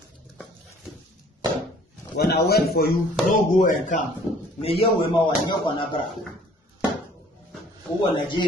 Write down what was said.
When I work for you, no go and come. Me yɛ wei ma wa nyɛ kwana bra. Wowɔ Nigeria.